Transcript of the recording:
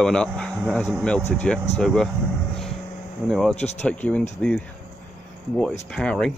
Going up, and it hasn't melted yet, so anyway, I'll just take you into the what is powering.